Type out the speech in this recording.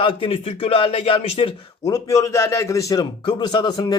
Akdeniz Türk Gölü haline gelmiştir. Unutmuyoruz değerli arkadaşlarım. Kıbrıs Adası'nın